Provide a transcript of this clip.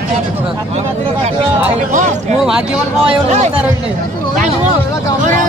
ମୁଁ ଭାଗ୍ୟବାନ କଣ।